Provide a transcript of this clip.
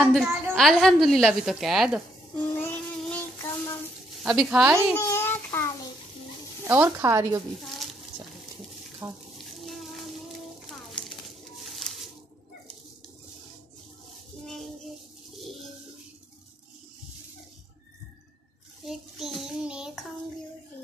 अल्हम्दुलिल्लाह भी तो कह दो। अभी खा रही और खा रही हो अभी? चलो ठीक, खा। ये तीन मैं खाऊंगी।